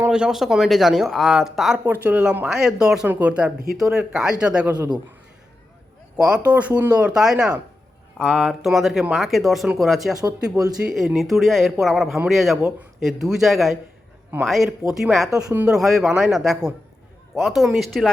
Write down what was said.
লাগছে অবশ্যই কমেন্টে জানিও। আর তারপর চলে এলাম মায়ের দর্শন করতে। আর ভিতরের কাজটা দেখো শুধু কত সুন্দর, তাই না? আর তোমাদেরকে মাকে দর্শন করাচ্ছি। আর সত্যি বলছি, এই নিতুড়িয়া, এরপর আমরা ভামুড়িয়া যাব, এই দুই জায়গায় মায়ের প্রতিমা এত সুন্দরভাবে বানায় না, দেখো কত মিষ্টি।